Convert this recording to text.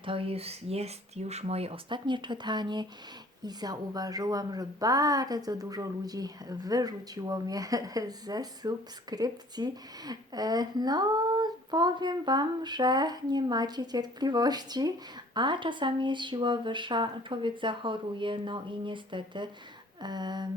To jest już moje ostatnie czytanie i zauważyłam, że bardzo dużo ludzi wyrzuciło mnie ze subskrypcji. No, powiem Wam, że nie macie cierpliwości, a czasami jest siła wyższa, człowiek zachoruje, no i niestety.